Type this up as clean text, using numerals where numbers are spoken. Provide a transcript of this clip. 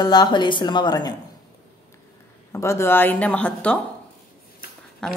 അലൈഹി വസല്ലമ പറഞ്ഞു. അപ്പോൾ ദുആഇന്റെ മഹത്വം.